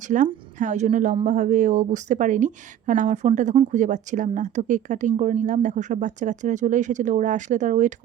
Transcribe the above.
ছিলাম, হ্যাঁ, ওই জন্য লম্বাভাবে ও বুঝতে পারেনি, কারণ আমার ফোনটা তখন খুঁজে পাচ্ছিলাম না। তো কেক কাটিং করে নিলাম। দেখো সব বাচ্চা কাচ্চারা চলে এসেছিলো, ওরা আসলে তো আর ওয়েট।